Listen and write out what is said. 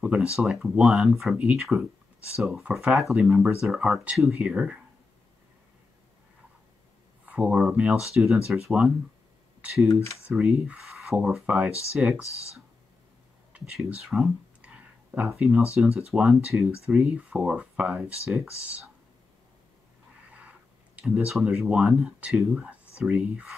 We're going to select one from each group. So for faculty members, there are two here. For male students, there's 1, 2, 3, 4, 5, 6 to choose from. Female students, it's 1, 2, 3, 4, 5, 6. And this one, there's 1, 2, 3,